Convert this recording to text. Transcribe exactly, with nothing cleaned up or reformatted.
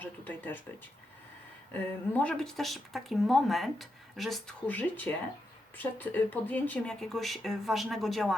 Tutaj też być. Może być też taki moment, że stchórzycie przed podjęciem jakiegoś ważnego działania.